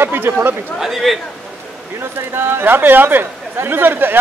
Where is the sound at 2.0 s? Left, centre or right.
Right.